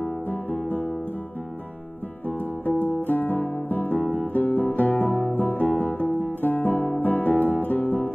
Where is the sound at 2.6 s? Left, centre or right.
Left.